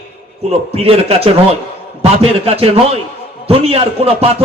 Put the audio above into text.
কোন পীরের কাছে নয়, বাপের কাছে নয়, দুনিয়ার কোন পাথর।